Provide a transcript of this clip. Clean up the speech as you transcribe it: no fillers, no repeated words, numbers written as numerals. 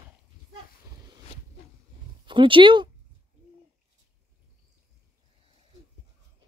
Включил?